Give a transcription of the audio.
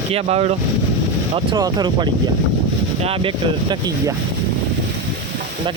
ક્યાં બાવડો અથરો અથર ઉપાડી ગયા, આ બેક્ટર ટકી ગયા. બાકી.